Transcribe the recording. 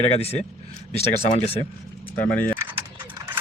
টাকা দিছে, 20 টাকার সামান গেছে, তার মানে।